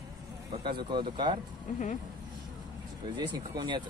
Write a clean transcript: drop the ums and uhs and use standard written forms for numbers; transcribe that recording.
Показываю колоду карт. Типа, здесь никакого нет.